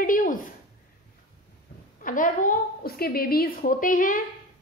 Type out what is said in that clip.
अगर वो उसके बेबीज होते हैं।